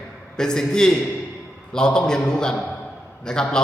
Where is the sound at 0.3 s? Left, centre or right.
Centre.